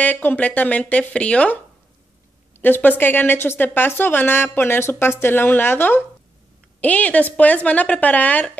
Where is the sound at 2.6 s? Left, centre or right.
Left.